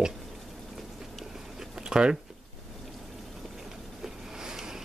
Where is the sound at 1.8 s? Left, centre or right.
Right.